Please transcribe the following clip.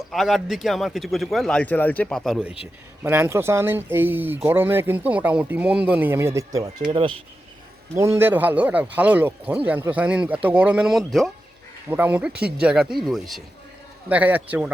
Agar দিকে আমার কিছু কিছু করে লালচে লালচে পাতা রয়েছে, মানে অ্যান্থোসায়ানিন এই গরমে কিন্তু মোটামুটি মন্দ নেই, আমি দেখতে পাচ্ছি। এটা বেশ মন্দের ভালো, এটা ভালো লক্ষণ যে অ্যান্থোসায়ানিন এত গরমের মধ্যেও মোটামুটি ঠিক জায়গাতেই রয়েছে, দেখা যাচ্ছে।